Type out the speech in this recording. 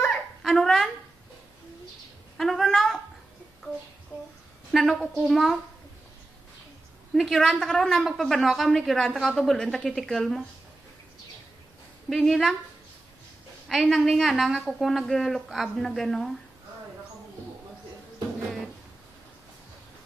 Ano ran? Ano ran now? Kuko. Nano kuko mo? Manikyuran ta karon na magpabanwa ka, manikyuran ta ka to, bul-un ta cuticle mo. Bini lang. Ay, nang ni nga na nga kuko nag-look up, nag-ano.